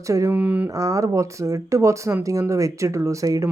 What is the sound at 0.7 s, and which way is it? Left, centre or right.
Speech, right.